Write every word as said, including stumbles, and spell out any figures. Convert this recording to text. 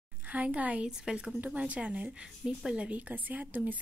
Hi guys, welcome to my channel. मी पल्लवी. कसे आहात तुम्ही?